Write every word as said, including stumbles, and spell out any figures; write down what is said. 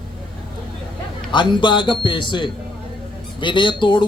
അൻപാക പേശ്, വിനയത്തോടു.